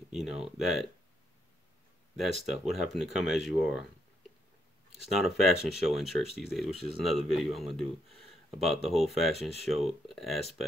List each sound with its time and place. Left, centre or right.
0.1 s speech: centre
2.1 s speech: centre
5.2 s speech: centre